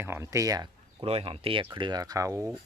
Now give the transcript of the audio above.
หอมเตี้ย กล้วยหอมเตี้ยเครือเขา